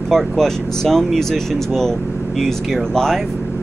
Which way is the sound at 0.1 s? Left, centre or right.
Centre.